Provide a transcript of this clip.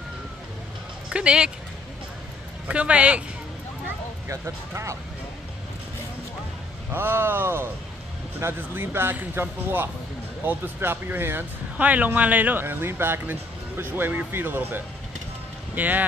ขึ้นอีก ขึ้นไปอีก You gotta touch the top. Oh. So now just lean back and jump off. Hold the strap of your hands. ห้อยลงมาเลยลูก And then lean back and then push away with your feet a little bit. Yeah.